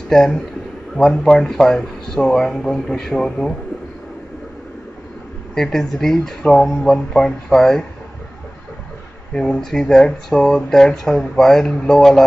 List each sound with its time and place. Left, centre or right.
0.1 s speech: centre
5.5 s speech: centre
9.3 s speech: centre